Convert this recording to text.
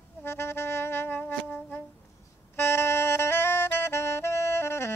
(no speech)